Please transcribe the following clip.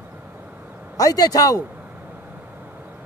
అయితే చావు.